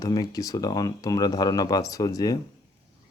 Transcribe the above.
কিছুটা তোমরা ধারণা পাচ্ছ যে।